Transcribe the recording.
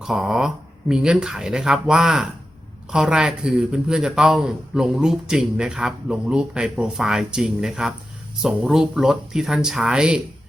ขอมีเงื่อนไขนะครับว่า ข้อแรกคือเพื่อนๆจะต้องลงรูปจริงนะครับ ลงรูปในโปรไฟล์จริงนะครับ ส่งรูปรถที่ท่านใช้